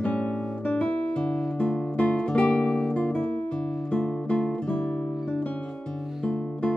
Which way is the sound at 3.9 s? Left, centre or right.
Left.